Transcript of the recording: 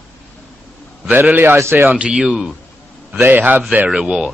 Verily I say unto you, they have their reward.